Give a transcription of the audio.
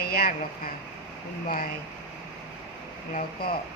ยากหรอกค่ะวุ่นวาย เราก็